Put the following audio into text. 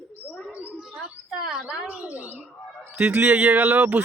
তিতলি এগিয়ে গেল।